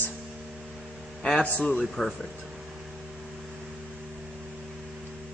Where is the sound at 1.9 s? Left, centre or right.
Centre.